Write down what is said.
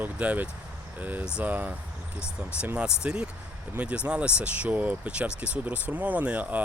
49 за якийсь там 17 рік ми дізналися, що Печерський суд розформований, а